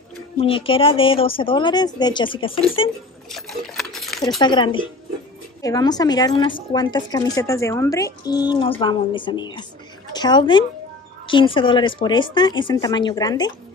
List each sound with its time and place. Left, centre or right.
0.4 s speech: centre
3.3 s a sound: centre
4.4 s a woman's voice: centre